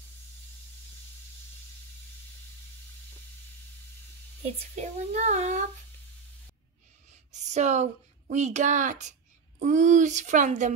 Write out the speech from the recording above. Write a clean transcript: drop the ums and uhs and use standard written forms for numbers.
It's filling up. So we got ooze from the